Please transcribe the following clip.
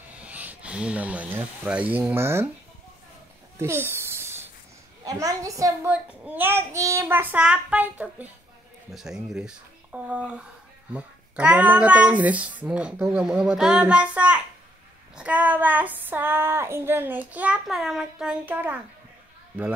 Ini namanya praying mantis. Emang disebutnya di bahasa apa itu, Pi? Bahasa Inggris. Oh. Kamu emang nggak tahu Inggris? Emang tahu nggak tahu Inggris? Kalau bahasa Indonesia apa nama concorang?